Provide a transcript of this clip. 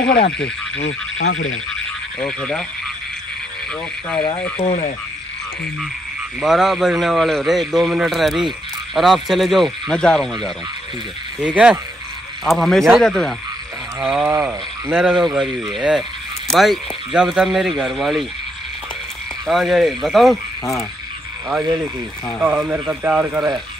खड़े हैं आपके? कहाँ खड़े हैं? वो खड़ा, वो कह रहा है कौन है? 12 बजने वाले हो रे, 2 मिनट रह रही और आप चले जाओ। मैं जा रहा हूँ, मैं जा रहा हूँ। ठीक है। ठीक है। आप हमेशा ही रहते हो यहाँ? हाँ, मेरा तो घर ही है भाई। जब तक मेरी घरवाली कहाँ जाए बताऊँ? हाँ। आ जली थी। हाँ। हाँ, मेरे तो प्यार करे।